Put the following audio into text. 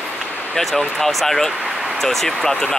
要从 Khao San Road 走去 Pratunam。